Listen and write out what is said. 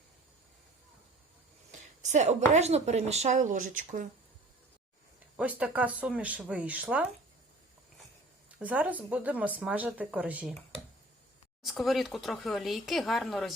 Все обережно перемішаю ложечкою. Ось така суміш вийшла. Зараз будемо смажити коржі. Сковорідку трохи олійки, гарно.